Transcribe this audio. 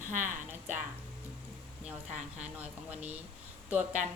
5นะจ๊ะ แนวทางฮานอยของวันนี้ ตัวกัน